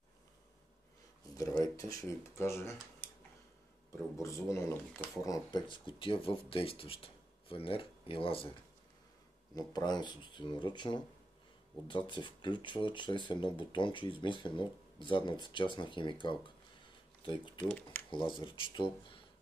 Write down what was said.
Здравейте, ще ви покажа преобразуване на бутафорна пекс кутия в действаща. Фенер и лазер. Направен собственоръчно. Отзад се включва чрез едно бутонче, измислено от задната част на химикалка, тъй като лазерчето